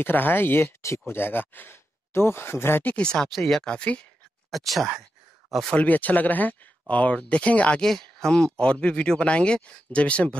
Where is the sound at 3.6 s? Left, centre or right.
Centre.